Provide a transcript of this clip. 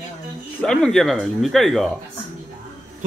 삶은 계란 아닙니까 이거?